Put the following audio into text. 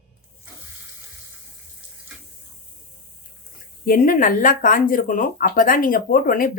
எண்ணெய் நல்லா காஞ்சிருக்கணும். அப்பதான் நீங்க போட்ட உடனே.